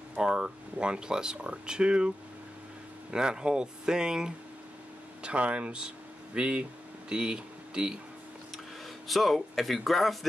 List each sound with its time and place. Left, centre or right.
0.1 s speech: centre
9.0 s speech: centre